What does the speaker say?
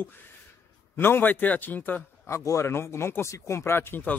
Não vai ter a tinta agora, não consigo comprar a tinta.